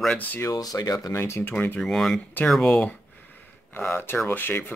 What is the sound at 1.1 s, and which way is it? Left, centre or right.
Speech, left.